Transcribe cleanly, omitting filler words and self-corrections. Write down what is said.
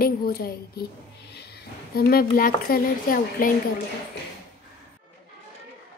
हो जाएगी। तब मैं ब्लैक कलर से आउटलाइन कर लूँगा।